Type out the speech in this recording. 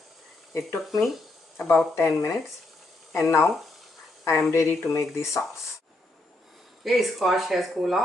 It took me about 10 minutes and now I am ready to make the sauce. Okay, squash has cooled off.